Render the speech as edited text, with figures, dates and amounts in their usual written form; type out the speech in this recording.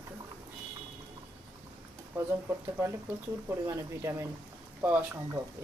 হজম করতে পারলে প্রচুর পরিমাণে ভিটামিন পাওয়া সম্ভব।